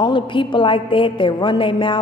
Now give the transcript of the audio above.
Only people like that that run their mouth.